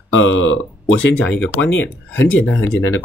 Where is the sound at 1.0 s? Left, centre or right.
Left.